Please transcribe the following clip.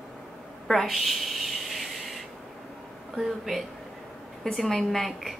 Brush a little bit using my MAC.